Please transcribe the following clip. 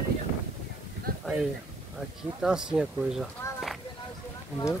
Aí, aqui tá assim a coisa, entendeu?